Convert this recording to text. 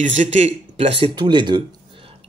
Ils étaient placés tous les deux.